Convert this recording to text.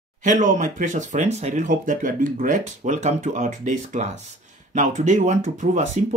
Hello, my precious friends. I really hope that you are doing great. Welcome to our today's class. Now, today we want to prove a simple